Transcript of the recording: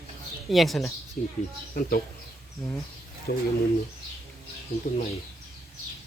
ອີຫຍັງຊັ້ນນະ? สิ้นปี น้ำตก ตกอยู่มุมนี้ มุมต้นไม้